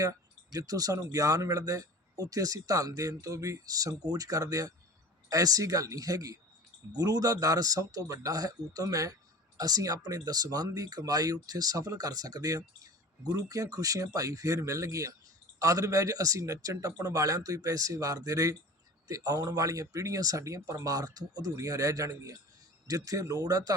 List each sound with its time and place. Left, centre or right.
0.5 s speech: right